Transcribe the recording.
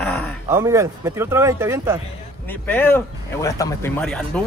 Vamos, Miguel, me tiro otra vez y te avientas. Ni pedo. Güey, hasta me estoy mareando.